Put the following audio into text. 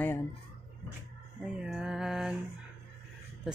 Ayan. Ayan.